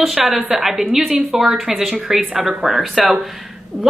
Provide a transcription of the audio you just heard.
Shadows that I've been using for transition crease outer corner. So one